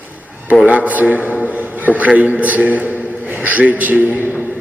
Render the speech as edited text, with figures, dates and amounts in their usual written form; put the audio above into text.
Polacy, Ukraińcy, Żydzi.